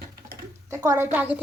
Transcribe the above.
তো কড়াইটা আগে।